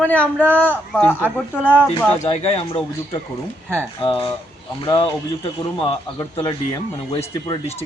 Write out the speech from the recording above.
মানে আমরা আগরতলা তিনটা জায়গায় আমরা অভিযোগটা করুম। হ্যাঁ। আমরা অভিযোগটা করুম আগরতলা ডিএম, মানে ওয়েস্ট ত্রিপুরা ডিস্ট্রিক্ট।